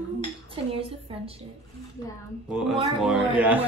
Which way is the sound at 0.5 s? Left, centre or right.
Centre.